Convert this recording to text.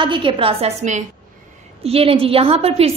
आगे के प्रोसेस में। ये लें जी, यहाँ पर फिर।